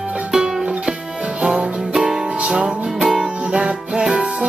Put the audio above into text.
홍대 정문 앞에서.